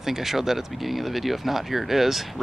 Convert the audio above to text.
I think I showed that at the beginning of the video. If not, here it is.